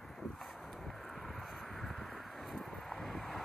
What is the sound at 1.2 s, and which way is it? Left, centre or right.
Vehicle, centre.